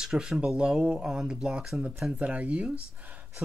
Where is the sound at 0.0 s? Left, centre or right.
Centre.